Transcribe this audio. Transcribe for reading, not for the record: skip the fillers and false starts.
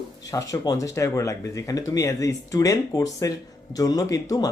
750 টাকা করে লাগবে, যেখানে তুমি as a student কোর্সের জন্য কিন্তু।